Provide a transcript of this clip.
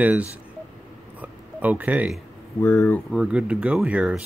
Is okay, we're good to go here.